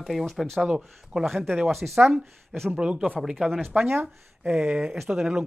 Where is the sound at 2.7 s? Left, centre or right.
Right.